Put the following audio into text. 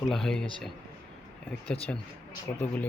খোলা হয়ে গেছে। দেখতে পাচ্ছেন কতগুলি।